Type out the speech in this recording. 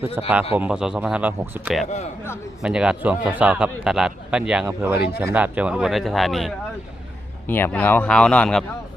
พฤษภาคม พศ 2568 บรรยากาศช่วงเช้าๆครับ ตลาดบ้านยางอำเภอวารินชำราบจังหวัดอุบลราชธานี เงียบเหงาหาวนอนครับ